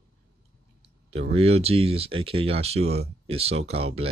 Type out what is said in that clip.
The real Jesus, aka Yahshua, is so-called black.